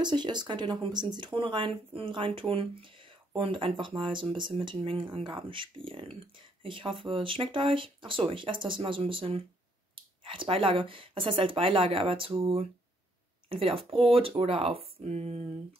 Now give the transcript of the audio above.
Flüssig ist, könnt ihr noch ein bisschen Zitrone reintun und einfach mal so ein bisschen mit den Mengenangaben spielen. Ich hoffe, es schmeckt euch. Ach so, ich esse das immer so ein bisschen, ja, als Beilage. Was heißt als Beilage? Aber entweder auf Brot oder auf